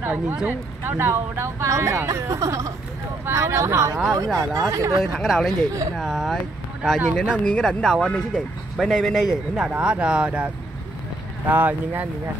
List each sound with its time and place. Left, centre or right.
0.0 s speech: right
5.0 s a man's voice: centre
7.2 s a man's voice: centre
9.7 s speech: centre